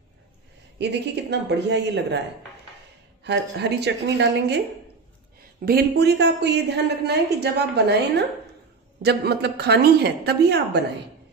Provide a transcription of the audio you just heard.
ये देखिए कितना बढ़िया ये लग रहा है। हरी चटनी डालेंगे। भेलपूरी का आपको ये ध्यान रखना है कि जब आप बनाएं ना, जब मतलब खानी है तभी आप बनाएं।